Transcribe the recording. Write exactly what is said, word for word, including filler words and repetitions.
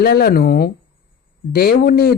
పిల్లలను దేవుని.